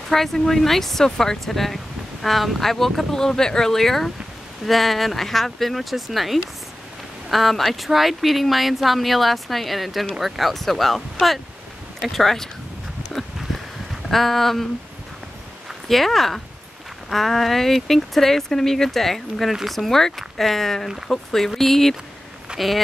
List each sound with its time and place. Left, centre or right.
0.1 s speech: centre
14.1 s speech: centre
15.9 s speech: centre
22.5 s walk: centre